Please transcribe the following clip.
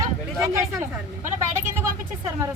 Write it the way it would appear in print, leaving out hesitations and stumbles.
Resign చేస్తాం sir మేము. మళ్ళీ బయటకు ఎందుకు పంపించేస్తారు మరి?